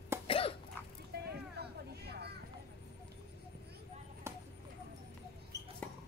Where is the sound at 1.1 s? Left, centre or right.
Right.